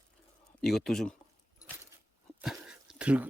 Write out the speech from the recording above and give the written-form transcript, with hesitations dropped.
이것도 좀.